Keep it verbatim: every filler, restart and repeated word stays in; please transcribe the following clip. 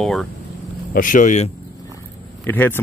I'll show you. It had some.